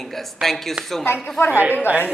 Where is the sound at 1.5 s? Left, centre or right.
Right.